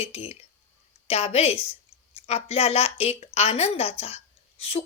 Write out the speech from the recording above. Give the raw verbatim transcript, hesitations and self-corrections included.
येतील. त्यावेळेस आपल्याला एक आनंदाचा सुख.